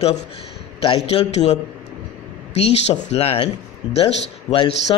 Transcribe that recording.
Of title to a piece of land. Thus, while some